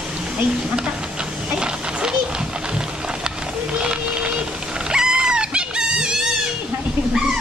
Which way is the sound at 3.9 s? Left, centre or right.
Right.